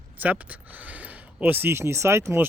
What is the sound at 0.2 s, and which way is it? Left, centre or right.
Speech, right.